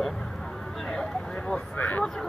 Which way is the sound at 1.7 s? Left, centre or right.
Left.